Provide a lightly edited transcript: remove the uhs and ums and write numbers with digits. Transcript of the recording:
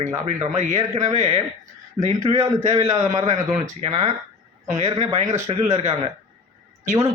அப்படின்ற மாதிரி ஏற்கனவே இந்த இன்டர்வியூ வந்து தேவையில்லாத மாதிரி தான் எனக்கு தோணுச்சு. ஏன்னா அவங்க ஏற்கனவே பயங்கர ஸ்ட்ரகிளில் இருக்காங்க. இவனும்.